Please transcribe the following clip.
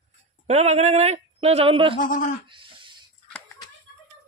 Ngana, ngana, ngana, nang jagon ba.